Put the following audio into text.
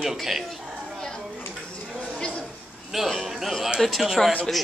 Okay. No, no. The two Trumps video.